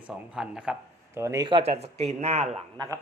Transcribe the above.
2000 นะครับ ตัวนี้ก็จะสกรีนหน้าหลังนะครับ